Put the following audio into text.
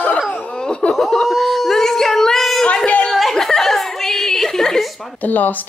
Lily's getting laid! I'm getting laid first week! The last